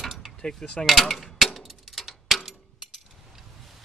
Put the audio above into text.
Take this thing off.